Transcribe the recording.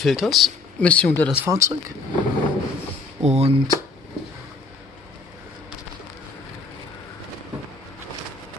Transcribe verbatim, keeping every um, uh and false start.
Filters müsst ihr unter das Fahrzeug und